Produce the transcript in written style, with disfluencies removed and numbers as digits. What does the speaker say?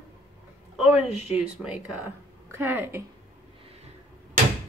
Orange juice maker. Okay.